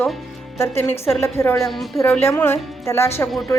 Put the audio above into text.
तर ते मिक्सरला फिरवल्यामुळे त्याला अशा गोटुळ्या.